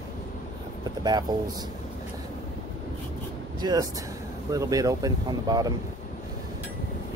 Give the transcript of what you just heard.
Put the baffles just a little bit open on the bottom.